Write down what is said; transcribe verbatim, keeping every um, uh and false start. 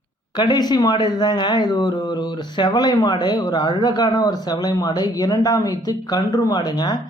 கடைசி மாடு இதுதாங்க. இது ஒரு ஒரு ஒரு செவலை மாடு, ஒரு அழகான ஒரு செவலை மாடு, இரண்டாம் ஈத்து கன்று மாடுங்க.